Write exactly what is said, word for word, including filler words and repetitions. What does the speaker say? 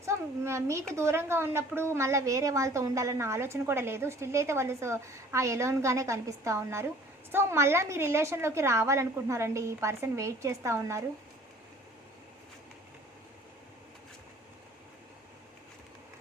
So మీకు దూరంగా ఉన్నప్పుడు మళ్ళీ వేరే వాళ్ళతో ఉండాలన్న ఆలోచన కూడా లేదు. స్టిల్ అయితే వాళ్ళు సో ఆ ఎలోన్గానే కనిపిస్తూ ఉన్నారు. సో మళ్ళీ మీ రిలేషన్లోకి రావాలనుకుంటున్నారండి. ఈ పర్సన్ వెయిట్ చేస్తూ ఉన్నారు.